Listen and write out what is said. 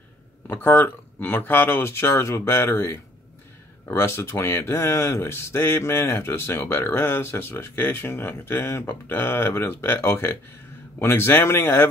Mercado is charged with battery. Arrested 28 days, statement after a single battery arrest, investigation, evidence. Okay. When examining